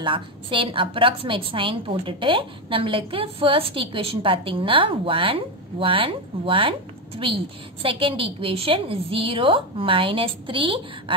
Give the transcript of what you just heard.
Same approximate sign போட்டுட்டு நம்மளுக்கு first equation பார்த்தீங்கன்னா 1 1 1 3, second equation 0 -3.